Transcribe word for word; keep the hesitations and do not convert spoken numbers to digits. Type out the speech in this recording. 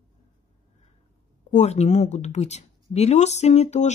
Корни могут быть белесыми тоже.